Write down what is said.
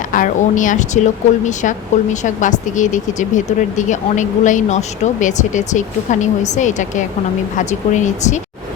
আর ও নিয়ে আসছিল কলমি শাক। কলমি শাক বাছতে গিয়ে দেখি যে ভেতরের দিকে অনেকগুলাই নষ্ট, বেছে টেছে একটুখানি হয়েছে। এটাকে এখন আমি ভাজি করে নিচ্ছি।